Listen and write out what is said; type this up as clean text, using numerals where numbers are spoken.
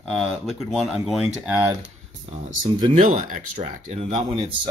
liquid one, I'm going to add some vanilla extract. And in that one, it's